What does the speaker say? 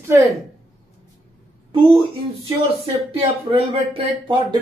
Train to ensure safety of railway track for.